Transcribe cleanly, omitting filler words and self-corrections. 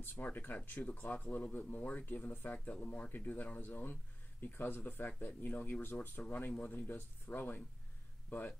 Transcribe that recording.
Smart to kind of chew the clock a little bit more, given the fact that Lamar could do that on his own, because of the fact that, you know, he resorts to running more than he does to throwing. But